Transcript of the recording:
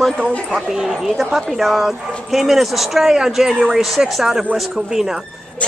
Month-old puppy. He's a puppy dog. Came in as a stray on January 6th out of West Covina.